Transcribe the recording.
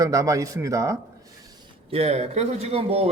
남아 있습니다. 예, 그래서 지금 뭐.